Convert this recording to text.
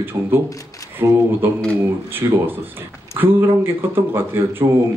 정도로 너무 즐거웠었어요. 그런 게 컸던 것 같아요. 좀.